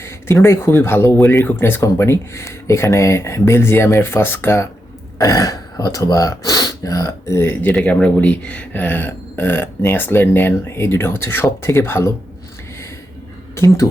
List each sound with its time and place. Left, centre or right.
0.0 s speech: left
5.1 s speech: left